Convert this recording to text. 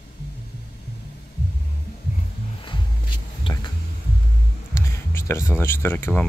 Так. 424 км.